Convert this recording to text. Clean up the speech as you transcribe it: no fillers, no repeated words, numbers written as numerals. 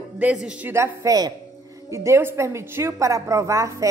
Desistir da fé. E Deus permitiu para provar a fé.